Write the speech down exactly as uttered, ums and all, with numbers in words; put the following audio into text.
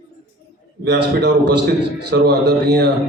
व्यासपीठावर उपस्थित सर्व आदरणीय.